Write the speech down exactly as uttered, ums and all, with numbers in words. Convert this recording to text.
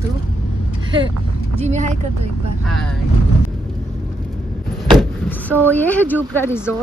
तो जी मैं हाय कर दो एक बार। हाय। सो ये है जूपरा रिजॉर्ट।